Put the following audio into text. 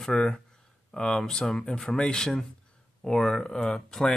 For some information or plan.